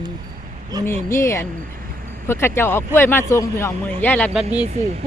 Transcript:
มื้อนี้มีอัน เพิ่นเขาเจ้าเอากล้วยมาส่งพี่น้องมื้อนี้ยายรัดบัดมีซื้อ